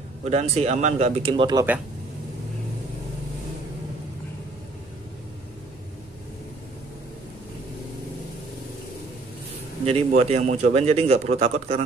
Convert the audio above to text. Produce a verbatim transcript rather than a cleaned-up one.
Udah sih aman, nggak bikin botlop ya. Jadi buat yang mau cobain, jadi nggak perlu takut karena